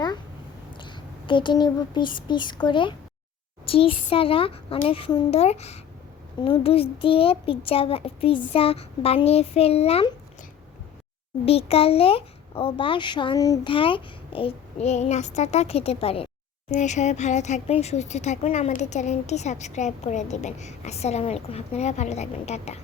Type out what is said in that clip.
কেটে নেব piece piece করে। চিজ ছাড়া অনেক সুন্দর নুডলস দিয়ে পিৎজা পিৎজা বানিয়ে ফেললাম। বিকালে ও বা সন্ধ্যায় এই নাস্তাটা খেতে পারেন। আপনারা সবাই ভালো থাকবেন, সুস্থ থাকবেন। আমাদের চ্যানেলটি সাবস্ক্রাইব করে দেবেন। আসসালামু আলাইকুম। আপনারা ভালো থাকবেন। টাটা।